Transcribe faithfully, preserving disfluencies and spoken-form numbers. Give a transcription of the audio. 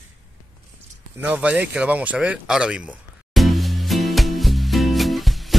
No os vayáis, que lo vamos a ver ahora mismo.